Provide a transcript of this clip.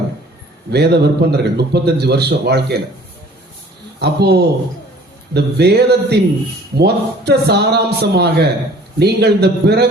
வேத விற்பனர்கள் 35 வருஷம் வாழ்க்கையில. அப்போ இந்த வேதத்தின் மொத்த சாராம்சமாக நீங்கள் இந்த பிற